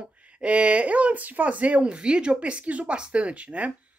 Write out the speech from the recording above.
Eu antes de fazer um vídeo, eu pesquiso bastante, né?